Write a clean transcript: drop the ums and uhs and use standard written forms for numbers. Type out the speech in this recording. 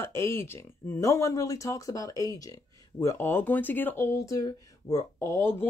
Aging. No one really talks about aging. We're all going to get older. We're all going